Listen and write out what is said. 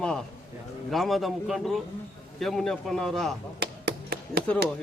ನಮ್ಮ ಗ್ರಾಮದ ಮುಖಂಡರು ಕೆ ಮುನಿಯಪ್ಪನವರ ಹೆಸರು.